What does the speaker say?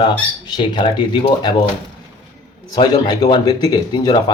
সেই খেলাটি দিব এবং 6 জন ভাগ্যবান ব্যক্তিকে 3 জোড়া।